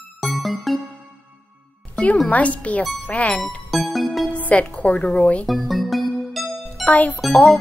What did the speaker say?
You must be a friend, said Corduroy. I've